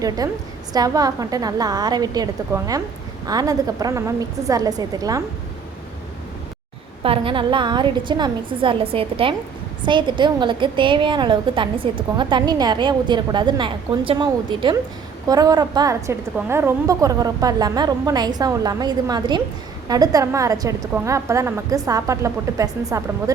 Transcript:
விட்டுட்டு stove off பண்ணிட்டு நல்லா ஆற விட்டு எடுத்துக்கோங்க. ஆறினதுக்கப்புறம் நம்ம மிக்ஸி ஜாரில் சேர்த்துக்கலாம். பாருங்கள், நல்லா ஆறிடுச்சு. நான் மிக்ஸி ஜாரில் சேர்த்துட்டேன். சேர்த்துட்டு உங்களுக்கு தேவையான அளவுக்கு தண்ணி சேர்த்துக்கோங்க. தண்ணி நிறையா ஊற்றிடக்கூடாது, கொஞ்சமாக ஊற்றிட்டு கொரகொரப்பாக அரைச்சி எடுத்துக்கோங்க. ரொம்ப கொரகொரப்பாக இல்லாமல் ரொம்ப நைஸாகவும் இல்லாமல் இது மாதிரி நடுத்தரமாக அரைச்சி எடுத்துக்கோங்க. அப்போ தான் நமக்கு சாப்பாட்டில் போட்டு பிசைஞ்சு சாப்பிடும்போது.